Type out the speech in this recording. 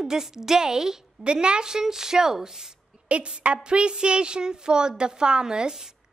This day, the nation shows its appreciation for the farmers.